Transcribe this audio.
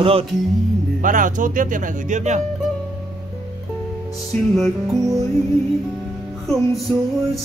Đơn. Bác nào chốt tiếp thì em lại gửi tiếp nhá. Xin lời cuối không dối.